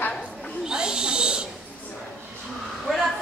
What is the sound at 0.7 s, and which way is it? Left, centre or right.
Owl, centre.